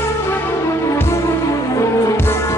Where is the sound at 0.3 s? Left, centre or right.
Left.